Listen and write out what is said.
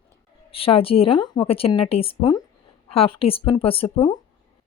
షాజీరా ఒక చిన్న tea spoon, half tea spoon పసుపు.